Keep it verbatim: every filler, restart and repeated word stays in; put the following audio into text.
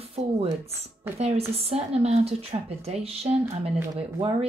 Forwards, but there is a certain amount of trepidation. I'm a little bit worried.